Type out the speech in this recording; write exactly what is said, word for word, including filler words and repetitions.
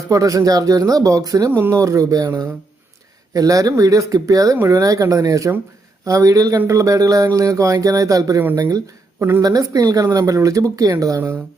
Transportation charge വരുന്നത് ബോക്സിന് മുന്നൂറ് രൂപയാണ്. എല്ലാവരും വീഡിയോ സ്കിപ്പ് ചെയ്യാതെ മുഴുവനായി കണ്ടതിന് ശേഷം ആ വീഡിയോയിൽ കണ്ടിട്ടുള്ള ബേഡുകൾ ഏതെങ്കിലും നിങ്ങൾക്ക് വാങ്ങിക്കാനായി താല്പര്യമുണ്ടെങ്കിൽ ഉടൻ തന്നെ സ്ക്രീനിൽ കാണുന്ന നമ്പറിൽ വിളിച്ച് ബുക്ക് ചെയ്യേണ്ടതാണ്.